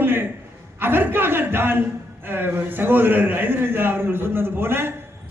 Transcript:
அதற்காகத்தான் சகோதரர் ஹைதர் அவர்கள் சொன்னது போல.